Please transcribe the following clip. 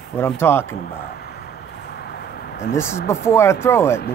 What I'm talking about. And this is before I throw it.